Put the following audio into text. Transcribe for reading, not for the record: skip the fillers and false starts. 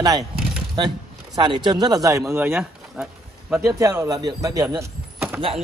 Này, đây, sàn để chân rất là dày mọi người nhé. Đấy. Và tiếp theo là đặc điểm nhận dạng.